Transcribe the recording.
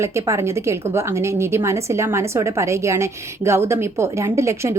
പറഞ്ഞത് കേൾക്കുമ്പോൾ അങ്ങനെ നിധി മനസ്സില്ലാ മനസ്സോടെ പറയുകയാണ്, ഗൗതം ഇപ്പോൾ 2 ലക്ഷം.